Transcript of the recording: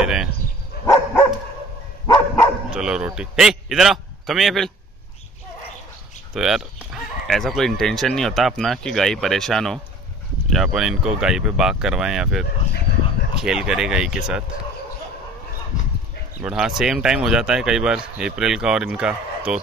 रहे हैं। चलो रोटी, हे इधर आओ, कमी है फिर। तो यार ऐसा कोई इंटेंशन नहीं होता अपना कि गाय परेशान हो या अपन इनको गाय पे बाग करवाएं या फिर खेल करें गाय के साथ। बट हाँ सेम टाइम हो जाता है कई बार अप्रैल का और इनका, तो।